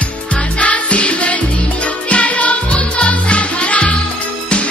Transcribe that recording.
Ha nacido el niño que a los mundos salvará.